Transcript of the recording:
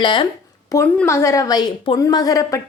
பொன்மகரப்பட்டி.